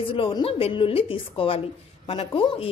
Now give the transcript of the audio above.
సైజులో ఉన్న వెల్లుల్లి తీసుకోవాలి. మనకు ఈ